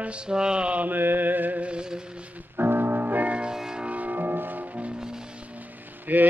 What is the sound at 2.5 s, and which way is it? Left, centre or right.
Music, right.